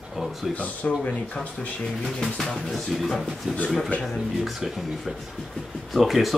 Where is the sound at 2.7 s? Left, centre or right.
Centre.